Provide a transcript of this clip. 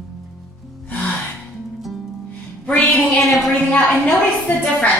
Breathing in and breathing out, and notice the difference.